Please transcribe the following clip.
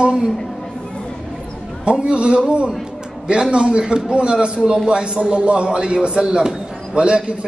هم يظهرون بأنهم يحبون رسول الله صلى الله عليه وسلم، ولكن في